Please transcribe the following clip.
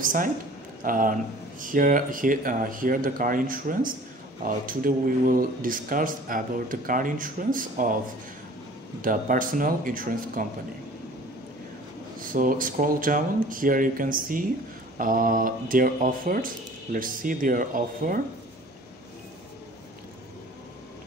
Website. Here the car insurance. Today we will discuss about the car insurance of the personal insurance company. So scroll down, here you can see their offers. Let's see their offer.